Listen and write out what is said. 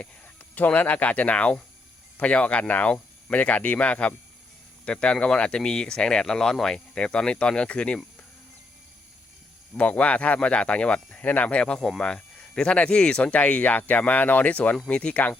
ช่วงนั้นอากาศจะหนาว พะเยาอากาศหนาวบรรยากาศดีมากครับ แต่ตอนกลางวันอาจจะมีแสงแดดร้อนๆหน่อย แต่ตอนนี้ตอนกลางคืนนี่ บอกว่าถ้ามาจากต่างจังหวัดแนะนำให้เอาผ้าห่มมา หรือท่านใดที่สนใจอยากจะมานอนที่สวนมีที่กาง